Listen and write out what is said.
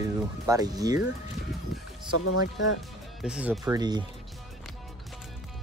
About a year, something like that. This is a pretty